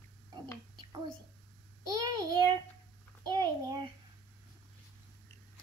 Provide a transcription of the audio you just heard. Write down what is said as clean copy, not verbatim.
And it goes here, here, here, here.